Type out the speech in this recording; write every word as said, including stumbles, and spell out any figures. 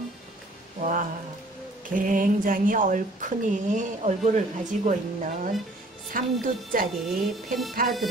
와, 굉장히 얼큰이 얼굴을 가지고 있는 삼 두짜리 펜타드로.